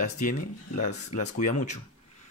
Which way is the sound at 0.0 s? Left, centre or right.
Left.